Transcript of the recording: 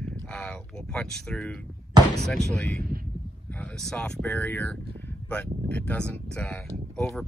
will punch through essentially a soft barrier, but it doesn't over.